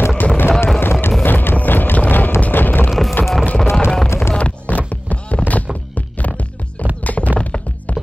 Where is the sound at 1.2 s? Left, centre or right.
Left.